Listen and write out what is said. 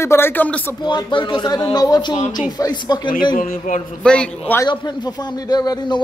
But I come to support, because I didn't know what you through Facebook and thing. But why you printing for family? They already know.